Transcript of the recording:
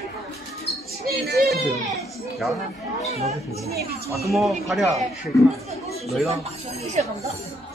呀，那个么快点，累了。